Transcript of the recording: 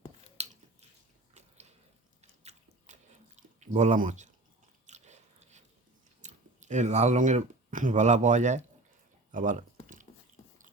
ভোলা মাছ, এই লাল রঙের ভোলা পাওয়া যায়, আবার।